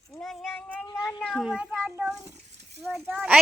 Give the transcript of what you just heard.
No, no, no, no, no.